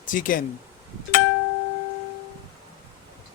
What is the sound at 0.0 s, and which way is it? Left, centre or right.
Speech, left.